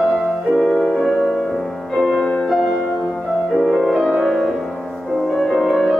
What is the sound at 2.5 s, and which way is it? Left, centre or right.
Music, centre.